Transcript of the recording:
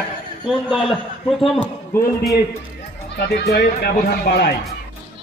কোন দল প্রথম গোল দিয়ে তাদের জয়ের ব্যবধান বাড়ায়।